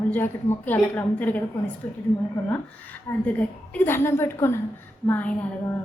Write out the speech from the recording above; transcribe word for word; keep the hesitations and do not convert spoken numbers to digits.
Jacket ముక్క అలా అక్కడ అమ్ముతారు కదా, కొనేసి పెట్టేద్దాం అనుకున్నా. అంత గట్టిగా దండం పెట్టుకున్నాను. మా ఆయన అలాగా.